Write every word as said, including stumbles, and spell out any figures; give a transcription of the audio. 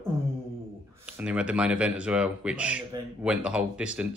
Ooh. And then we had the main event as well, which went the whole distance.